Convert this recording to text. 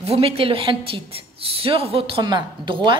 Vous mettez le hantit sur votre main droite.